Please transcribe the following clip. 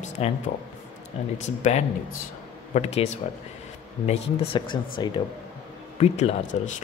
And pop. And it's bad news. But guess what? Making the suction side a bit larger.